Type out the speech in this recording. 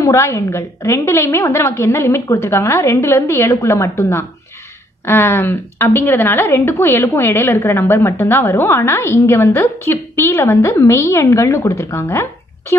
முறா எண்கள் ரெண்டுலையுமே வந்து நமக்கு என்ன லிமிட் கொடுத்துருக்காங்கன்னா 2லேருந்து 7க்குள்ள மட்டும்தான் அப்படிங்கிறதுனால 2க்கும் 7க்கும் இடையில இருக்கிற நம்பர் மட்டும்தான் வரும். ஆனால் இங்கே வந்து பியில் வந்து மெய் எண்கள்னு கொடுத்துருக்காங்க.